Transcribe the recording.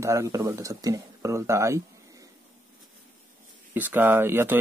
धारा की प्रबलता, शक्ति नहीं, प्रबलता आई, इसका या तो।